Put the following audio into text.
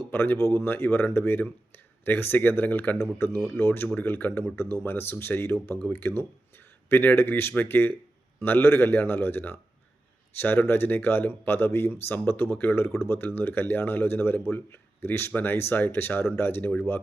പറഞ്ഞു പോകുന്ന ഇവർ രണ്ടുപേരും രഹസ്യ കേന്ദ്രങ്ങൾ കണ്ടുമുട്ടുന്നു, ലോഡ്ജ് മുറികൾ കണ്ടുമുട്ടുന്നു, മനസ്സും ശരീരവും പങ്കുവയ്ക്കുന്നു. പിന്നീട് ഗ്രീഷ്മയ്ക്ക് നല്ലൊരു കല്യാണാലോചന, ഷാരോൺ രാജിനേക്കാളും പദവിയും സമ്പത്തുമൊക്കെയുള്ള ഒരു കുടുംബത്തിൽ നിന്നൊരു കല്യാണാലോചന വരുമ്പോൾ ഗ്രീഷ്മ നൈസായിട്ട് ഷാരോൺ രാജിനെ ഒഴിവാക്കുന്നു.